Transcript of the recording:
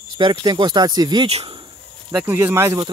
Espero que tenham gostado desse vídeo. Daqui uns dias mais eu vou